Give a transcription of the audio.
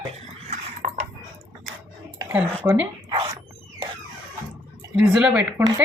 కలుపుకొని ఫ్రిడ్జ్లో పెట్టుకుంటే.